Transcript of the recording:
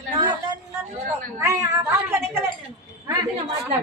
దాంట్లో నెక్కలేను నేను. మాట్లాడు.